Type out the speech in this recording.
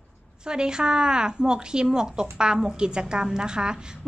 สวัสดีค่ะ หมวกทีมหมวกตกปลาหมวกกิจกรรมนะคะ